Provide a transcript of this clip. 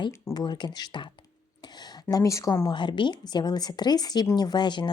Бургенштадт. На міському гербі з'явилися три срібні вежі.